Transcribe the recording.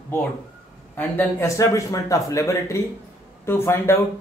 Board, and then establishment of laboratory to find out.